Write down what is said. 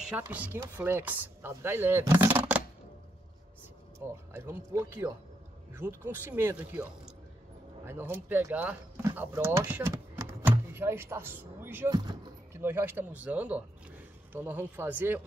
Chapisquinho Flex, da Drylevis. Ó, aí vamos pôr aqui, ó, junto com o cimento aqui, ó. Aí nós vamos pegar a brocha que já está suja, que nós já estamos usando, ó. Então nós vamos fazer